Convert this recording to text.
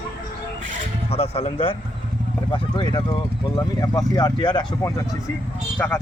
সাদা সাইলেন্সার। এর পাশে তো এটা তো বললামই, অ্যাপাচি RTR 150 CC, চাকা।